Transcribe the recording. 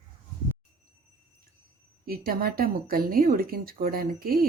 ఈ టమాటా ముక్కల్ని ఉడికించుకోవడానికి.